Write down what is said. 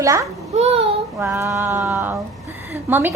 तुला? हो. Wow, mummy.